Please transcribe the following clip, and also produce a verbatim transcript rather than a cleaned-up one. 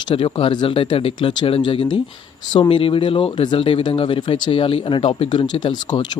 యొక్క రిజల్ట్ అయితే డిక్లేర్ చేయడం జరిగింది. సో మీరు ఈ వీడియోలో రిజల్ట్ ఏ విధంగా వెరిఫై చేయాలి అనే టాపిక్ గురించి తెలుసుకోవచ్చు.